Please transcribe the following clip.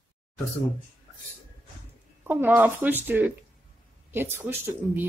Das sind Guck mal, Frühstück. Jetzt frühstücken wir.